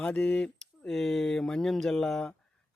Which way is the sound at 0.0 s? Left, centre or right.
Left.